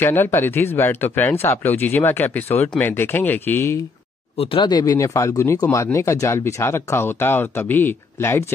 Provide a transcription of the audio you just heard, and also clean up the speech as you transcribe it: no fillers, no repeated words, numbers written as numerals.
Channel परिधि's world. तो friends, आप लोग जीजीमा के एपिसोड में देखेंगे कि उत्तरा देवी ने फाल्गुनी को मारने का जाल बिछा रखा होता है और तभी लाइट।